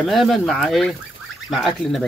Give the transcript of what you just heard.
تماما مع إيه؟ مع اكل النبات.